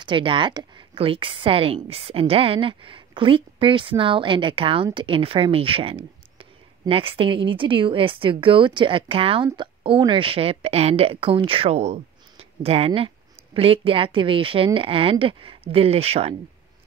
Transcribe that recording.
After that, click Settings and then click Personal and Account Information. Next thing that you need to do is to go to Account Ownership and Control. Then, click Deactivation and Deletion.